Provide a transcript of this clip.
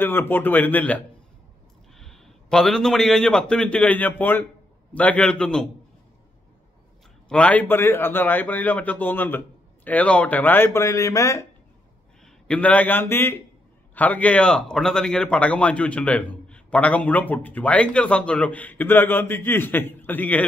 Report വരുന്നില്ല. 11 മണി കഴിഞ്ഞ് 10 minute കഴിഞ്ഞപ്പോൾ ഇതാ കേൾക്കുന്നു, അന്ന് റായ്ബറേലിയിലോ മറ്റോ തോന്നുന്നുണ്ട്, ഏതോ ആവട്ടെ, റായ്ബറേലിയുമേ ഇന്ദിരാഗാന്ധി ഹർഗയ. ഉടനെ തന്നെ ഇങ്ങനെ പടകം വാങ്ങിച്ചു വെച്ചിട്ടുണ്ടായിരുന്നു. പടകം മുഴുവൻ പൊട്ടിച്ചു. ഭയങ്കര സന്തോഷം, ഇന്ദിരാഗാന്ധിക്ക്. അതിങ്ങനെ.